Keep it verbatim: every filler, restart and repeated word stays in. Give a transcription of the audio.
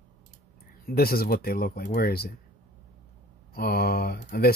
This is what they look like. Where is it? Uh, this.